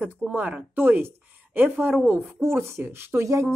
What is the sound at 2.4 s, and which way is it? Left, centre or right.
Speech, right.